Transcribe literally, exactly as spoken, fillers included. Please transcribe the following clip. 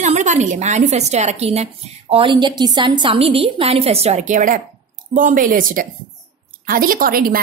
നമ്മൾ പറഞ്ഞില്ലേ manifesto ഇറക്കിന്ന്, all India Kisan സമിതി മാനിഫെസ്റ്റോ ഇറക്കി എവിടെ? ബോംബെയിൽ വെച്ചിട്ട്. അതിൽ കുറെ ഡിമാൻഡ്.